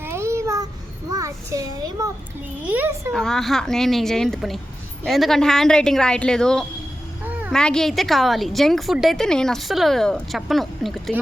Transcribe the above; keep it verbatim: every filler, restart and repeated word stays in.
చేయమా మా చేయమా ప్లీజ్. ఆహా, నేను నీకు చేయను పని, ఎందుకంటే హ్యాండ్ రైటింగ్ రాయట్లేదు. మ్యాగీ అయితే కావాలి, జంక్ ఫుడ్ అయితే నేను అస్సలు చెప్పను నీకు, తిను.